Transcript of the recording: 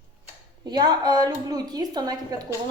Я люблю тісто на кип'ятку. Воно